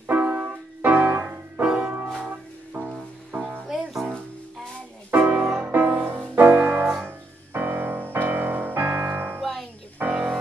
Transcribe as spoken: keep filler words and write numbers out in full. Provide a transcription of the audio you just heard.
Lives in When you